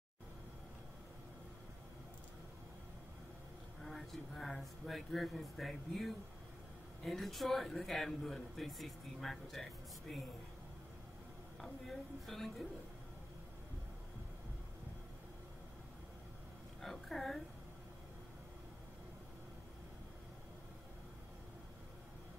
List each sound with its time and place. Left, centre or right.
3.8 s speech: centre
11.6 s speech: centre
16.8 s a sound: centre